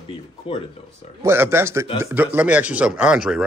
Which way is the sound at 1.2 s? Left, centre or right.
Centre.